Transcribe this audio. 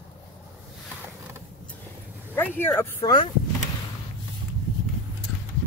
Right here up front,